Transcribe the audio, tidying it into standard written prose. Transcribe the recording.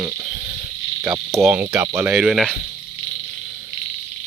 กลับกองกลับอะไรด้วยนะ